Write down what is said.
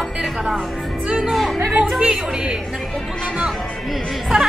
ってるから、普通のコーヒーよりなんか大人な、さら。